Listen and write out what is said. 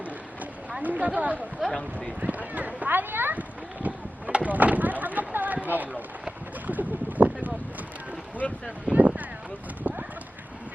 아닌가 봐. 양들이. 아니야? 아, 밥 먹다 왔네. 보려고. 코엑스에서.